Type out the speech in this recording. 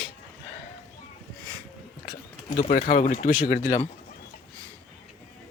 দুপুরে খাবারগুলো একটু বেশি করে দিলাম।